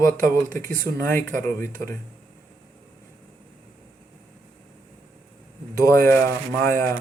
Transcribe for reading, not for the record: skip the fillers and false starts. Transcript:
বলতে কিছু নাই কারো ভিতরে, দয়া মায়া।